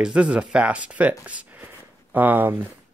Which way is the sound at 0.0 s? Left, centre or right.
Centre.